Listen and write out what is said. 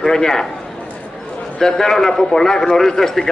Χρονιά. Δεν θέλω να πω πολλά γνωρίζοντας την